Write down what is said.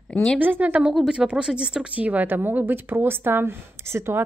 Не обязательно это могут быть вопросы деструктива, это могут быть просто ситуации.